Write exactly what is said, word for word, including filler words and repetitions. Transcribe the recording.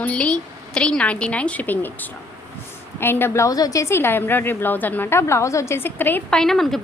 Only three ninety nine shipping extra. And blouse వచ్చేసి ఇలా embroidery blouse అనమాట. Blouse వచ్చేసి క్రేప్ పైన మనకి.